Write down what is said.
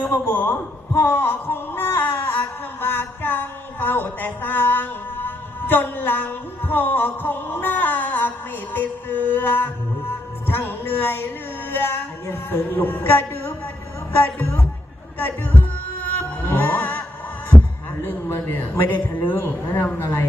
มาหมอ พ่อของนาคลำบากจังเฝ้าแต่สร้าง จนหลังพ่อของนาคไม่ติดเสือ ช่างเหนื่อยเรือ อันเนี้ยซึ้งลูก กระดึบกระดึบกระดึบ หมอ เรื่องมาเนี่ย ไม่ได้ทะลึ่ง แล้วทำอะไร